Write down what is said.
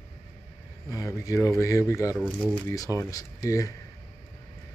All right, we get over here, we got to remove these harnesses here.